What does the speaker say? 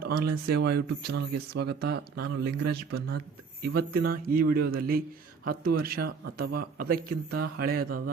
Online ಸೇವಾ YouTube ಚಾನಲ್ಗೆ ಸ್ವಾಗತ. ನಾನು ಲಿಂಗರಾಜ್ ಬನ್ನದ್. ಇವತ್ತಿನ ಈ ವಿಡಿಯೋದಲ್ಲಿ 10 ವರ್ಷ ಅಥವಾ ಅದಕ್ಕಿಂತ ಹಳೆಯದಾದ.